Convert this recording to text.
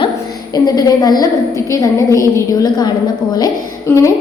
എന്നിട്ട് ഇതേ നല്ല വൃത്തിക്ക് തന്നെ ഈ വീഡിയോയിൽ കാണുന്ന പോലെ ഇങ്ങനെ.